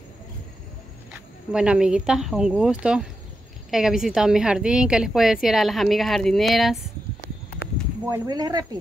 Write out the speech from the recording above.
Bueno, amiguitas, un gusto que haya visitado mi jardín. ¿Qué les puedo decir a las amigas jardineras? Vuelvo y les repito.